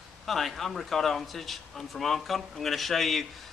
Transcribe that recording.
Hi, I'm Ricardo Armitage. I'm from ArmCon. I'm going to show you